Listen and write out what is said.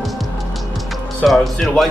So instead of